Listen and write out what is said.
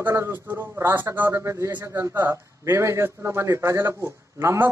చూస్తున్నారు. రాష్ట్ర గవర్నమెంట్ చేసేదంతా మేమే చేస్తున్నామని ప్రజలకు నమ్మకం.